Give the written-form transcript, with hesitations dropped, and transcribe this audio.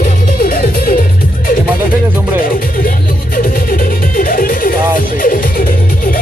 Te mandaste ese sombrero. Ah, sí.